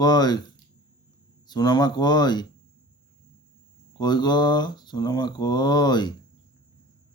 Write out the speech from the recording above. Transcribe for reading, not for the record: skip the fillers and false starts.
কই সোনামা কই? কই গো সোনামা কই?